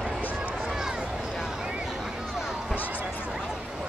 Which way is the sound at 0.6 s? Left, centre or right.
Centre.